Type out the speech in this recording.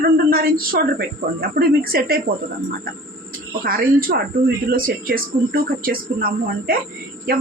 2.5 inch shoulder పెట్టుకోండి, అప్పుడు మీకు సెట్ అయిపోతుంది అనమాట. ఒక అర ఇంచు అటు ఇటులో సెట్ చేసుకుంటూ కట్ చేసుకున్నాము అంటే.